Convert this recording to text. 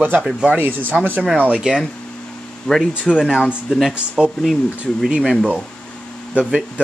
What's up, everybody? This is Thomas Emerald again, ready to announce the next opening to Reading Rainbow. The